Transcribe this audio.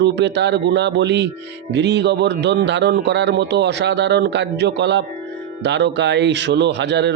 রূপে তার গুণাবলী, গিরি গোবর্ধন ধারণ করার মতো অসাধারণ কার্যকলাপ, দ্বারকায় 16,000-এর।